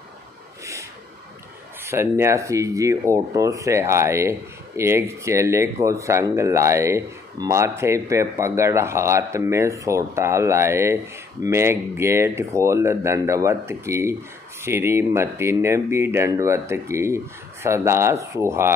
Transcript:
सन्यासी जी ऑटो से आए, एक चेले को संग लाए, माथे पे पगड़ हाथ में सोटा लाए। मैं गेट खोल दंडवत की, श्रीमती ने भी दंडवत की। सदा सुहा।